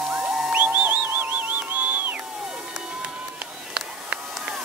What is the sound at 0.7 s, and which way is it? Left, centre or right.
Music, right.